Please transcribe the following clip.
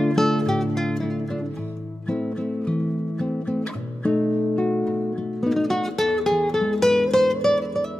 (no speech)